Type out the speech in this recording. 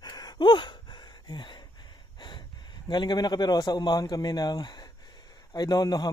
Woo! Yeah. Galing kami ng Capirosa, umahon kami ng I don't know how